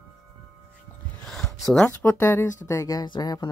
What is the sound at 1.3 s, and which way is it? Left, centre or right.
Speech, centre.